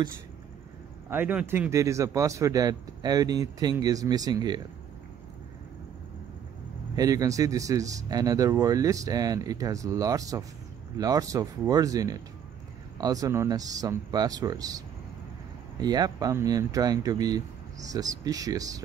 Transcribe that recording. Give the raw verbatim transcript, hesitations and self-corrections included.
I don't think there is a password that anything is missing here. Here you can see this is another word list and it has lots of lots of words in it, also known as some passwords. Yep, I'm, I'm trying to be suspicious.